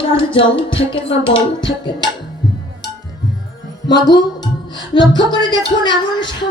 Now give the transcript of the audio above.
আর জল থাকে না, বল থাকে না। মাগু লক্ষ্য করে দেখুন, এমন।